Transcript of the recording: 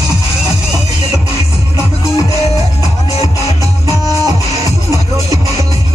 అనుకుంటే.